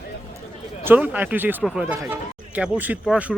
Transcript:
চলুন আরেকটু কিছু এক্সপ্লোর করে দেখাই। কেবল শীত পড়া শুরু।